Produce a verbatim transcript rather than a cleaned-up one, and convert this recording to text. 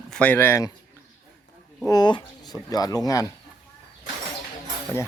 ไฟแรง โอ้ สุดยอดโรงงาน เนี่ย